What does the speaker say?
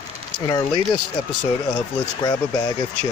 In our latest episode of Let's Grab a Bag of Chips.